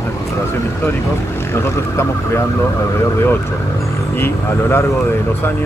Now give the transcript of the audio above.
De conservación históricos, nosotros estamos creando alrededor de 8 y a lo largo de los años.